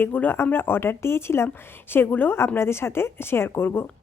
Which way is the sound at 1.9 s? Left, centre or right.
Left.